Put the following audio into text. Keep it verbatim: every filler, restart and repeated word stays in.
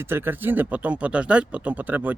Три картини, потом подождать, потом потребовать.